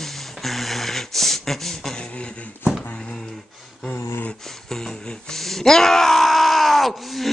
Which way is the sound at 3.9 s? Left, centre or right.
Left.